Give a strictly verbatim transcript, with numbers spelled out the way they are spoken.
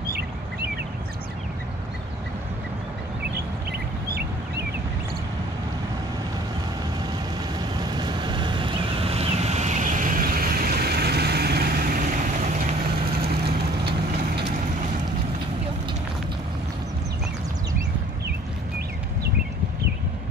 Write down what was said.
(no speech)